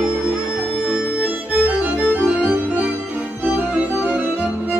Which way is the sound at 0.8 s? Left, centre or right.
Right.